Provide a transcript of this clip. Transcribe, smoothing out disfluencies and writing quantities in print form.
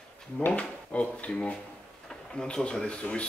Mo? Ottimo. Non so se adesso questo